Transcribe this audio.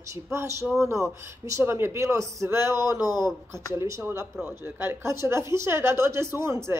Znači, baš ono, više vam je bilo sve ono, kad će li više ovo da prođe, kad će da više da dođe sunce.